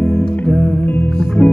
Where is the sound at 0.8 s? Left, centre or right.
Left.